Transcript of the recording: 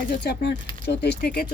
হচ্ছে আপনার 34 থেকে।